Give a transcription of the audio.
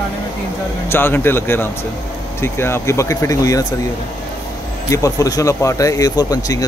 आने में 3-4 घंटे। 4 घंटे लग गए आराम से। ठीक है, आपकी बकेट फिटिंग हुई है ना सर? ये परफोरेशन वाला पार्ट है, A4 punching है।